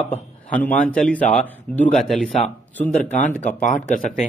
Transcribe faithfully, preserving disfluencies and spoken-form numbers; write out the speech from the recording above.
आप हनुमान चालीसा, दुर्गा चालीसा, सुंदरकांड का पाठ कर सकते हैं।